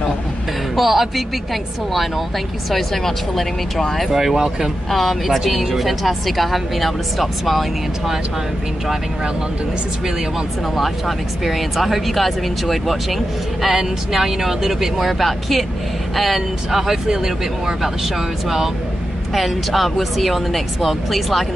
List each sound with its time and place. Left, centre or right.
0.7 s speech: centre
4.1 s speech: centre
10.8 s speech: centre
19.3 s speech: centre